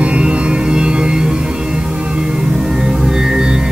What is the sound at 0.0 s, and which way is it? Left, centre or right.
Music, right.